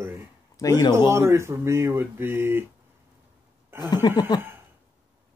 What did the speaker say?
Now, you know, the lottery for me would be.